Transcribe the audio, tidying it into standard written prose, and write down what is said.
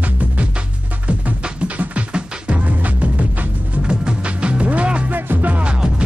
Roughneck style.